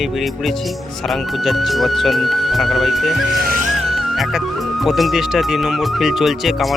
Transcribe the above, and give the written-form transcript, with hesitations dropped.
বেরিয়ে পড়েছি, সারাংপুর যাচ্ছি বৎসন কাকার বাড়িতে। একটা প্রথম 30টা 3 নম্বর ফিল্ড চলছে। কামাল।